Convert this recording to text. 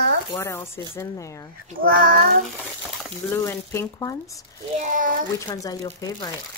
What else is in there? Gloves. Blue and pink ones? Yeah. Which ones are your favorite?